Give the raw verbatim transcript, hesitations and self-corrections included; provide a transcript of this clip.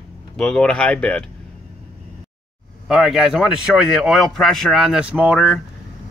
We'll go to high bid. All right, guys, I want to show you the oil pressure on this motor.